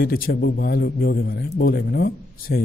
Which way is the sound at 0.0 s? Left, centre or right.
Left.